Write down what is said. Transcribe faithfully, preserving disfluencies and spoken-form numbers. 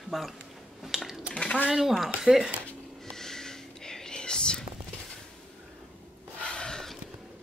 But my final outfit, here it is.